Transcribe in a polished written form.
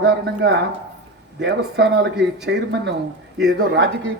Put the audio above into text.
సాధారణంగా దేవస్థానాలకి చైర్మన్ ఏదో రాజకీయ.